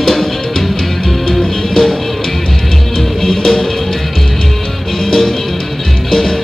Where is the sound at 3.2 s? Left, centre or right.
Centre.